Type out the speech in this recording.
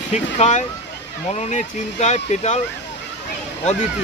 শিক্ষায়, মননে, চিন্তায় পেটাল অদ্বিতীয়।